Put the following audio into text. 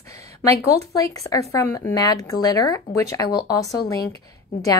My gold flakes are from Mad Glitter, which I will also link down.